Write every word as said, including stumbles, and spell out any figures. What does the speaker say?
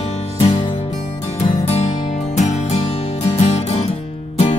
(no speech)